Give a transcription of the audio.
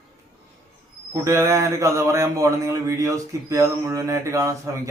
കൂട്ടുകാരെ, ഞാനൊരു കഥ പറയാൻ പോവാണ്. നിങ്ങൾ വീഡിയോ സ്കിപ്പ് ചെയ്യാതെ മുഴുവനായിട്ട് കാണാൻ ശ്രമിക്കുക.